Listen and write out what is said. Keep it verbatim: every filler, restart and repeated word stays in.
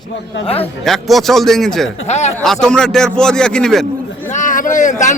এক পোয়া চাউল দিয়ে কিনছে, আর তোমরা দেড় পোয়া দিয়া কিনবেন? না, আমরা দাম।